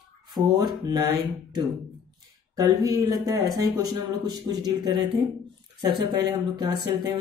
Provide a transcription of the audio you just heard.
492। कल भी लगता है ऐसा ही क्वेश्चन हम लोग कुछ कुछ डील कर रहे थे। सबसे पहले हम लोग कहाँ से चलते हैं?